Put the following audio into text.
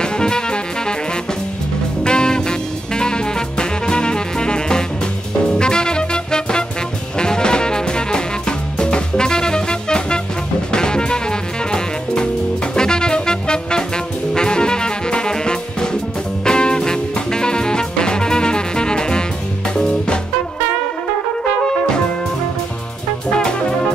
(no speech)